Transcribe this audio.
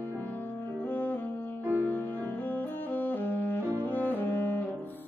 (no speech)